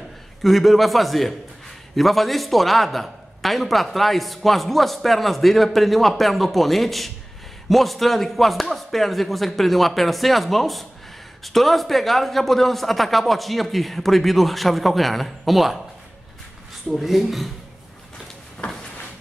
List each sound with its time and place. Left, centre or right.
0.4 s a man's voice: centre
16.9 s a man's voice: centre
18.6 s drawer open or close: left